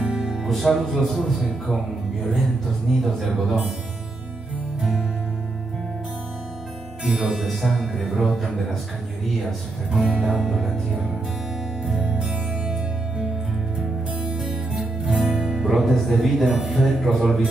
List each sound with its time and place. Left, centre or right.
0.0 s music: right
0.5 s speech: centre
2.9 s speech: centre
7.2 s music: centre
7.4 s speech: centre
9.9 s music: right
10.4 s music: centre
12.0 s music: centre
14.3 s music: centre
15.6 s speech: centre